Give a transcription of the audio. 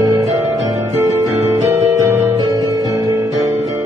(no speech)